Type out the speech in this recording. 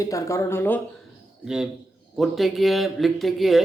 তার কারণ হলো যে পড়তে গিয়ে, লিখতে গিয়ে।